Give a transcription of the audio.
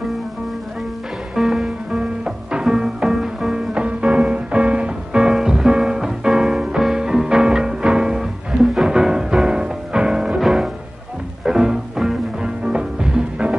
(no speech)